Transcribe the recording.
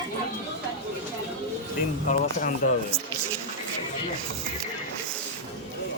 ডিম কারো কাছ থেকে আনতে হবে।